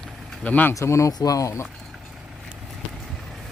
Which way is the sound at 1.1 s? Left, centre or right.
Left.